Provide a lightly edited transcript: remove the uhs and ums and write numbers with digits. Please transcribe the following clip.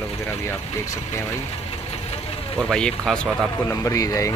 वगैरह भी आप देख सकते हैं भाई। और भाई एक ख़ास बात, आपको नंबर दिए जाएंगे।